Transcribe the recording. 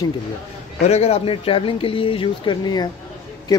के लिए। और अगर आपने ट्रैवलिंग के लिए यूज़ करनी है कि।